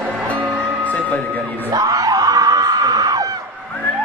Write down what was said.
Say play together, you know.